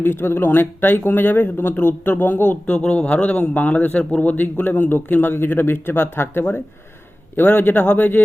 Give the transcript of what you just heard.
বৃষ্টিপাতগুলো অনেকটাই কমে যাবে। শুধুমাত্র উত্তরবঙ্গ, উত্তর পূর্ব ভারত এবং বাংলাদেশের পূর্ব দিকগুলো এবং দক্ষিণ ভাগে কিছুটা বৃষ্টিপাত থাকতে পারে। এবারে যেটা হবে যে